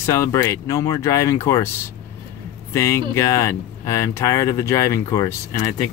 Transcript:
Celebrate. No more driving course. Thank God. I'm tired of the driving course, and I think